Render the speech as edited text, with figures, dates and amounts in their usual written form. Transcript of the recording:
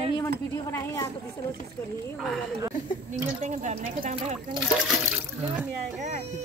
नहीं, मन वीडियो बनाई, आप तो कोशिश करी। निंगन तेंगन धरने के दाम नहीं आएगा।